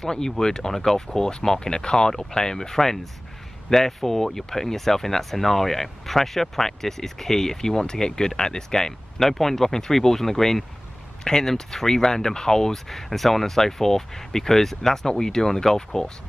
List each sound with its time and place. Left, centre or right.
0.0 s speech: left